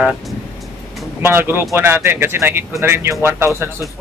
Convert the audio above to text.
mga grupo natin kasi na-hit ko na rin yung 1,000.